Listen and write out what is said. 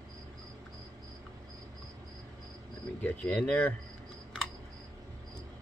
Let me get you in there.